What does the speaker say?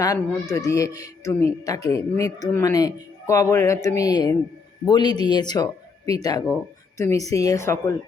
মধ্য দিয়ে তুমি তাকে মৃত্যু মানে কবরে তুমি বলি দিয়েছ। পিতা গো, তুমি সেই সকল।